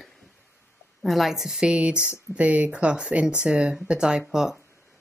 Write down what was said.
I like to feed the cloth into the dye pot.